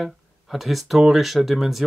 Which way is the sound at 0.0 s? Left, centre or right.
Centre.